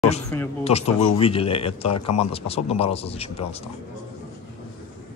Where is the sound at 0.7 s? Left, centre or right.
Centre.